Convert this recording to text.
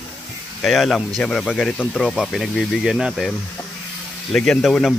Kaya lang, siyempre pag ganitong tropa, pinagbibigyan natin, lagyan daw ng